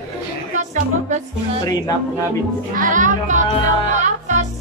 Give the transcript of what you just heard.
Prenup nga video.